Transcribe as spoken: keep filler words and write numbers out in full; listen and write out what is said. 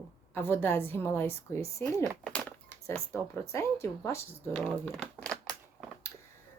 А вода з гімалайською сіллю – це сто відсотків ваше здоров'я.